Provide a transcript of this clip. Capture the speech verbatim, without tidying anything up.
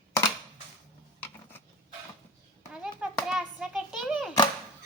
अरे पत्रा असला कठीण आहे.